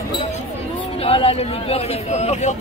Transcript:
Voilà, le beurre.